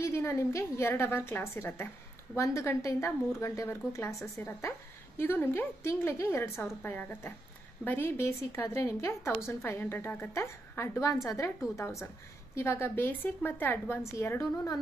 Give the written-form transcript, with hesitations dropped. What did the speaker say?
ಈ ದಿನ ನಿಮಗೆ 2 ಅವರ್ ಕ್ಲಾಸ್ ಇರುತ್ತೆ. 1 ಗಂಟೆಯಿಂದ 3 ಗಂಟೆವರೆಗೂ ಕ್ಲಾಸಸ್ ಇರುತ್ತೆ. ಇದು ನಿಮಗೆ ತಿಂಗಳಿಗೆ 2000 ರೂಪಾಯಿ ಆಗುತ್ತೆ. ಬರೀ ಬೇಸಿಕ್ ಆದರೆ ನಿಮಗೆ 1500 ಆಗುತ್ತೆ, ಅಡ್ವಾನ್ಸ್ ಆದರೆ 2000. ಇವಾಗ ಬೇಸಿಕ್ ಮತ್ತು ಅಡ್ವಾನ್ಸ್ ಎರಡೂ ನಾನು.